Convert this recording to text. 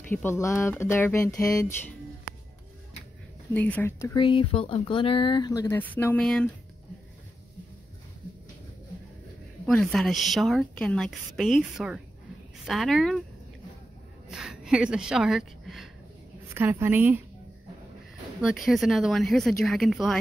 People love their vintage. These are three full of glitter. Look at this snowman. What is that, a shark in like space or Saturn? Here's a shark. It's kind of funny. Look, here's another one. Here's a dragonfly.